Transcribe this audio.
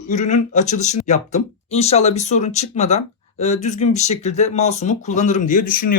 Ürünün açılışını yaptım. İnşallah bir sorun çıkmadan düzgün bir şekilde mouse'umu kullanırım diye düşünüyorum.